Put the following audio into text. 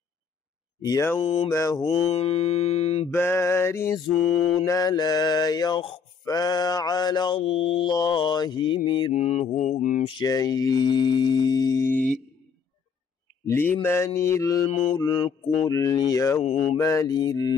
يوم هم بارزون لا يخفى على الله منهم شيء. لمن الملك اليوم؟